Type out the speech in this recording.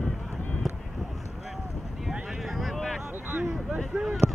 Let's see it, let's see it.